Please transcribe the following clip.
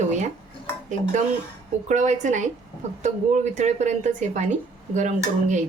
घेऊया. एकदम उकळवायचं नाही, फक्त गूळ वितळेपर्यंतच हे पाणी गरम करून घ्यायचं.